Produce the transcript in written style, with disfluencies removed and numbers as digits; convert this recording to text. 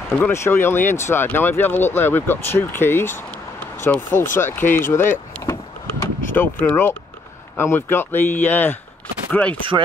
I'm going to show you on the inside. Now if you have a look there, we've got two keys, so full set of keys with it. Just open her up, and we've got the grey trim.